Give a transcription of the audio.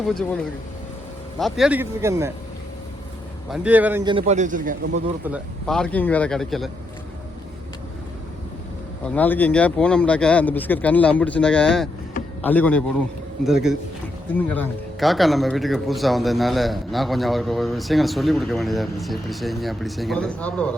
போச்சு போல இருக்கு. நான் தேடிக்கிட்டு இருக்கேன். வண்டியை வேற இங்கே நிப்பாட்டி வச்சுருக்கேன், ரொம்ப தூரத்தில். பார்க்கிங் வேற கிடைக்கல. ஒரு நாளைக்கு எங்கேயாவது போனோம்னாக்கா அந்த பிஸ்கட் கண்ணில் அம்பிடிச்சுனாக்கா அள்ளி கொண்டே போடுவோம். இந்த இருக்குது, தின்னுங்கிறாங்க. காக்கா நம்ம வீட்டுக்கு புதுசாக வந்ததுனால நான் கொஞ்சம் அவருக்கு ஒரு விஷயங்களை சொல்லிக் கொடுக்க வேண்டியதாக இருந்துச்சு. இப்படி செய்யுங்க, அப்படி செய்யுங்க. சாப்பிட.